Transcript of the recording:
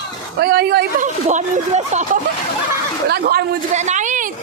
ওই ওই ওই ঘর মুছবে সব। ওরা ঘর মুছবে নাই।